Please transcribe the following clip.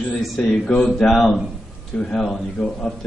Usually say you go down to hell and you go up to